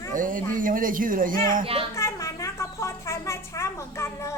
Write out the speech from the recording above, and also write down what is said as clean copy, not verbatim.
เอ้ยนี่ยังไม่ได้ชื่อเลยใช่ไหม ยัง ใกล้มานะก็พ่อไทยไม่ช้าเหมือนกันเลย